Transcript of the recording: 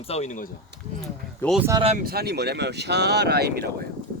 싸우고 있는 거죠. 요 사람 산이 뭐냐면 샤라임이라고 해요.